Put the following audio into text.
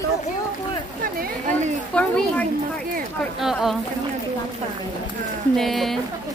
Oo, For wing. Oo. Ne.